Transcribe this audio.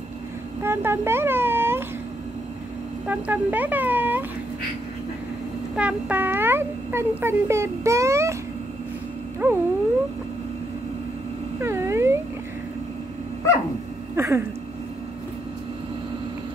Pan Pan bebe. Pan Pan bebe. Pan Pan. Pan Pan bebe. Oh. Ay.